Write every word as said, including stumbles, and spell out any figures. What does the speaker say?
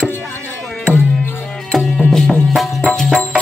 கல்யாண பொழுதானே.